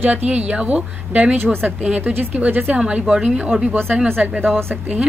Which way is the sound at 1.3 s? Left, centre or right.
Right.